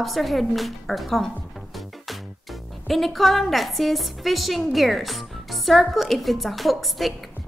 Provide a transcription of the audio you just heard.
Lobster head meat or conch. In the column that says fishing gears, circle if it's a hook stick,